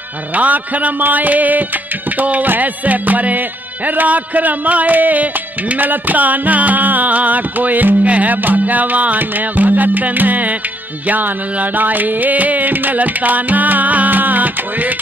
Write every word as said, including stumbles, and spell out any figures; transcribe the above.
राख रमाए तो वैसे परे, राख रमाए मिलता ना कोई। कह भगवान भगत ने ज्ञान लड़ाए मिलता ना कोई।